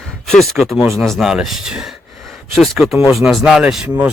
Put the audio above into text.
Wszystko tu można znaleźć. Wszystko tu można znaleźć.